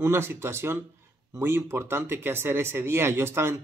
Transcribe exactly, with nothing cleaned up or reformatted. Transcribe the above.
Una situación muy importante que hacer ese día. Yo estaba en